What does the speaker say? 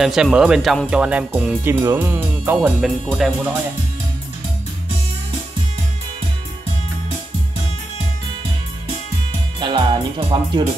Em sẽ mở bên trong cho anh em cùng chiêm ngưỡng cấu hình bên cua tem của nó nha. Đây là những sản phẩm chưa được.